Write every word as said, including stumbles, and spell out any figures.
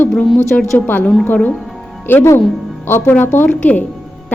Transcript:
ব্রহ্মচর্য পালন করো এবং অপরাপরকে।